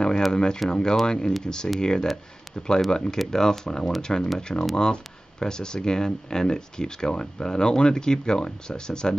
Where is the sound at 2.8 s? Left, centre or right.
Left.